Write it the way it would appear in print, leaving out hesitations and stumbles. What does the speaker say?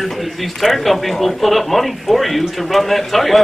These tire companies will put up money for you to run that tire.